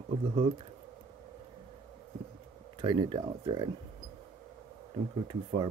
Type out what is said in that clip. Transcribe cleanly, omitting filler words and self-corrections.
of the hook. Tighten it down with thread. Don't go too far